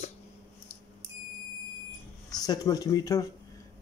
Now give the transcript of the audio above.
Set multimeter.